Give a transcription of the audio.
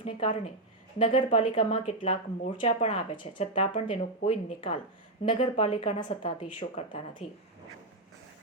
ને કારણે નગરપાલિકામાં કેટલાક મોરચા પણ આવે છે, છતાં પણ તેનો કોઈ નિકાલ નગરપાલિકાના સત્તાધીશો કરતા નથી.